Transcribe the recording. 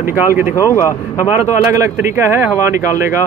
निकाल के दिखाऊंगा। हमारा तो अलग अलग तरीका है हवा निकालने का।